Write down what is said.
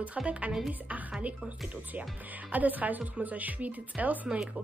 გამოაცხადა კანადის ახალი კონსტიტუცია. 1987 წელს მაიკლ.